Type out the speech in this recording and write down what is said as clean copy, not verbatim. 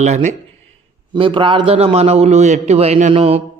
మీ ప్రార్థన మనవులు ఎట్టివైనను.